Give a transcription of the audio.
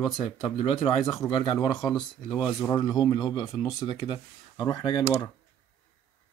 الواتساب. طب دلوقتي لو عايز اخرج ارجع لورا خالص، اللي هو زرار ال home اللي هو بيبقى في النص ده كده، أروح راجع لورا.